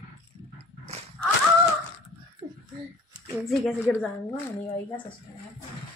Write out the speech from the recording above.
ऐसे कैसे गिर जाऊंगा? नहीं भाई का सिस्टम है।